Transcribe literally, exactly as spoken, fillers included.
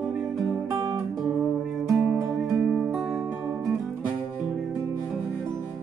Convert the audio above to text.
Gloria, gloria, gloria, gloria, gloria, gloria.